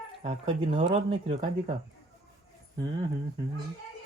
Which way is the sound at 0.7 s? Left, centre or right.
Centre.